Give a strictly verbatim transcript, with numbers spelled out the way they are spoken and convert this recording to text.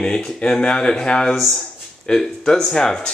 Unique in that it has, it does have